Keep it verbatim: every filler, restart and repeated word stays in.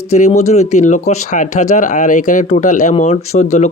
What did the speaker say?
মিস্ত্রি মজুরি তিন লক্ষ ষাট হাজার, আর এখানে টোটাল অ্যামাউন্ট চোদ্দ লক্ষ।